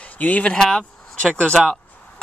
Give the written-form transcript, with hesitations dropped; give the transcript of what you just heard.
You even have, check those out,